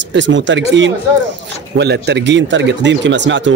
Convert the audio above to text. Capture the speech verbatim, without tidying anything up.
اسمه ترقين ولا الترقين، ترق قديم كما سمعتوا.